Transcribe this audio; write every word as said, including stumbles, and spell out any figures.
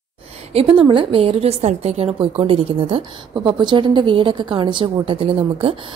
ഇപ്പം നമ്മൾ വേറൊരു സ്ഥലത്തേക്കാണ് പോയിക്കൊണ്ടിരിക്കുന്നത്. അപ്പോൾ പപ്പുച്ചേട്ടന്റെ വീടൊക്കെ കാണിച്ച കൂട്ടത്തിൽ നമുക്ക്